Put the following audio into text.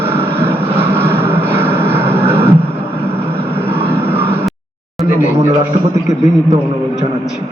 মহামান্য রাষ্ট্রপতিকে বিনীত অনুরোধ জানাচ্ছি।